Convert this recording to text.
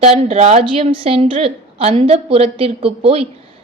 தன் ராஜ்யம் சென்று அந்தப்புரத்திற்குப் போய்.